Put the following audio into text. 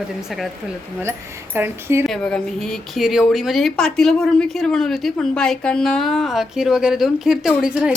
मी सगळ्यात पहिलं तुम्हाला, कारण खीर आहे बघा, मी ही खीर एवढी म्हणजे ही पातीला भरून मी खीर बनवली होती, पण बायकांना खीर वगैरे देऊन खीर तेवढीच राहिली.